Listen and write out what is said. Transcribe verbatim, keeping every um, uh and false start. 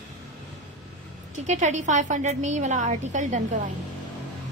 ठीक है, thirty five hundred में ये वाला आर्टिकल डन करवाएं।